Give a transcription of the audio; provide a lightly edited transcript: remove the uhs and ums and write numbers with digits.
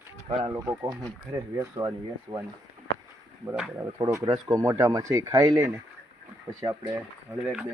ઘણા લોકો કોમેન્ટ કરે વેચવાની વેચવાની, બરાબર. હવે થોડોક રસકો મોઢામાં છે એ ખાઈ લઈને પછી આપણે હળવેક.